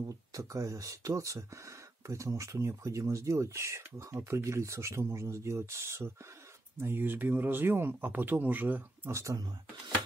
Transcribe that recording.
Вот такая ситуация. Поэтому что необходимо сделать? Определиться, что можно сделать с USB разъемом, а потом уже остальное.